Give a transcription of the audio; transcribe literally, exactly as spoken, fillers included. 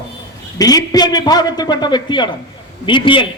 B P L വിഭാഗത്തിൽപ്പെട്ട വ്യക്തിയാണ്, B P L.